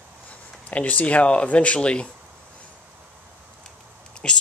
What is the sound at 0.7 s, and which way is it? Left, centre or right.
Speech, left.